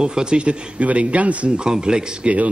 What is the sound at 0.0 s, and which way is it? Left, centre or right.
Speech, right.